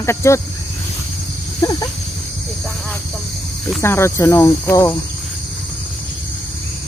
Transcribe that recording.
Kecut. Pisang asem. Pisang rojo nongko.